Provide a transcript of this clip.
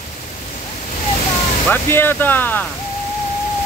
Победа!